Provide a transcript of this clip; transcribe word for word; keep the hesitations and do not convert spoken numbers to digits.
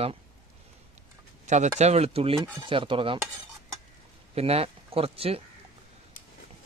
ചതച്ച വെളുത്തുള്ളിയും ചേർത്ത് കൊടുക്കാം. പിന്നെ കുറച്ച്.